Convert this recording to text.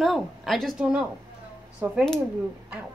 know. I just don't know. So if any of you, ow.